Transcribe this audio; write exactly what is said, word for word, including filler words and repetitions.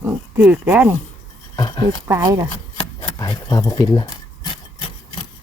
ถือแล้วนี่ ถือไปเหรอ ไปก็ว่าบ่เป็นละ